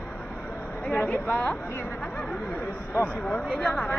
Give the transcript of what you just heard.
¿Pero se paga? Sí, es gratis. Come. Yo agarro.